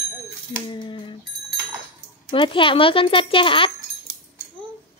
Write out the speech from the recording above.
មើលធាក់មើលកូនសិតចេះអត់?